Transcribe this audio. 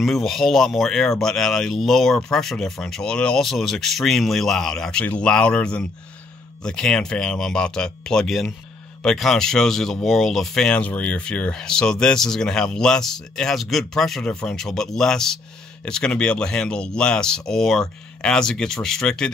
Move a whole lot more air, but at a lower pressure differential. It also is extremely loud, actually louder than the can fan I'm about to plug in. But it kind of shows you the world of fans where so this is going to have less, it has good pressure differential, but less, it's going to be able to handle less, or as it gets restricted,